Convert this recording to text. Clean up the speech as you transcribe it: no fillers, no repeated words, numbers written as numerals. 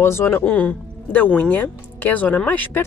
A zona 1 da unha, que é a zona mais perto.